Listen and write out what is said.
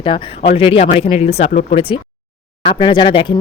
এটা অলরেডি আমার এখানে রিলস আপলোড করেছি, আপনারা যারা দেখেন।